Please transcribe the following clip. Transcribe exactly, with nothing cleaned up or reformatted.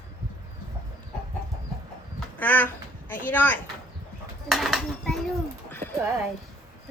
อ่ะไออีน้อย สบายดีป้าลุง เอ้ย